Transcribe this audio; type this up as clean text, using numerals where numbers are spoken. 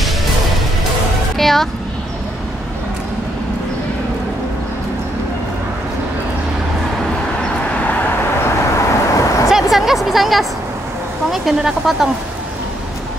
Oke yo. Saya pisan gas, pisan gas. Wonge ben ora kepotong.